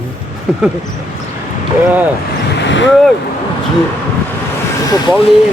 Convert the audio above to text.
Ib tsis paub li.